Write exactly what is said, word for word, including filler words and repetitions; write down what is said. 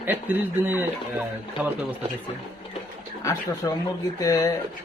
একত্রিশ দিনে আহ, খাবার কয় বস্তা খাইছে? আটশো মুরগিতে।